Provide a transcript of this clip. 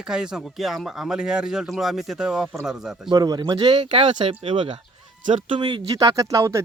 काही सांगू की आम्हाला ह्या रिझल्टमुळे आम्ही तिथं वापरणारच आता. बरोबर आहे. म्हणजे काय होत साहेब, हे बघा, जर तुम्ही जी ताकद लावताय.